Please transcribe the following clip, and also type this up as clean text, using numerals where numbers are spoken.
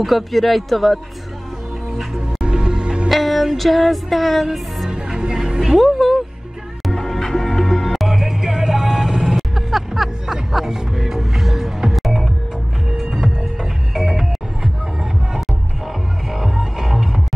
Copyrightovat. And just dance. Woohoo!